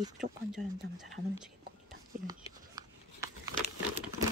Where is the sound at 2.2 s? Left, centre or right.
Centre.